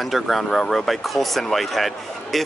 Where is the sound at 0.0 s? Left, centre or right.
Centre.